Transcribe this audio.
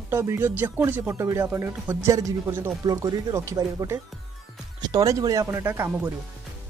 Photo video, ଯେକୌଣସି photo video ଆପଣ ଏଠୁ 1000 GB ପର୍ଯ୍ୟନ୍ତ ଅପଲୋଡ଼ କରିକି ରଖିପାରିବେ। ଗୋଟେ ଷ୍ଟୋରେଜ୍ ଭଳି ଆପଣ ଏଇଟା କାମ କରିବ।